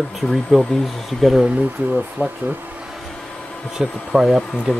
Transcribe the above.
To rebuild these is you got to remove the reflector. You just have to pry up and get